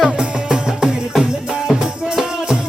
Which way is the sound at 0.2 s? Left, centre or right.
Right.